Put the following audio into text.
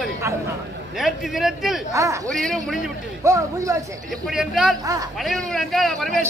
நேற்று தினத்தில் ஒரு இரவு முடிந்து விட்டது. எப்படி என்றால் மலையூர் அங்காள பரமேஸ்வரர்.